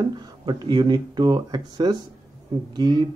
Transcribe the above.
But you need to access give.